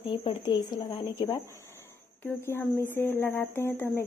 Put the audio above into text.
नहीं पड़ती है इसे लगाने के बाद, क्योंकि हम इसे लगाते हैं तो हमें।